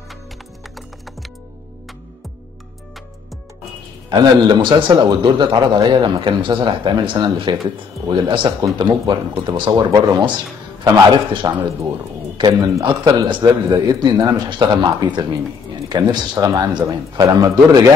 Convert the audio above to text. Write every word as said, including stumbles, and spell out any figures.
أنا المسلسل أو الدور ده اتعرض عليا لما كان المسلسل هيتعمل السنة اللي فاتت، وللأسف كنت مجبر ان كنت بصور بره مصر، فما عرفتش اعمل الدور. وكان من أكتر الأسباب اللي ضايقتني ان أنا مش هشتغل مع بيتر ميمي، يعني كان نفسي اشتغل معاه من زمان. فلما الدور رجع.